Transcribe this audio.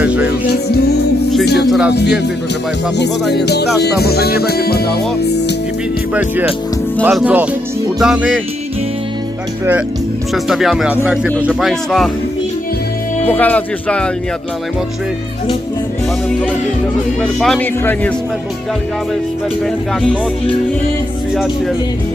Że już przyjdzie coraz więcej, proszę Państwa. Pogoda nie jest straszna, może nie będzie padało i piknik będzie bardzo udany. Także przedstawiamy atrakcję, proszę Państwa. Dmuchana zjeżdżalnia dla najmłodszych. Pamiątkowe zdjęcia ze smerfami, w krainie smerfów Gargamel, smerfetka, kot, przyjaciel.